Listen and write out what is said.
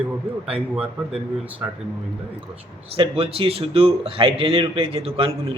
হবে। ও টাইম হওয়ার পর then we will start removing the encroachment. Sir, বলছি শুধু হাইড্রেনের উপরে যে দোকানগুলো।